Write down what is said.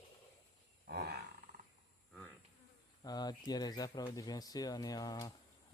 આ અત્યારે જાફરાબાદી ભેંસ છે અને આ.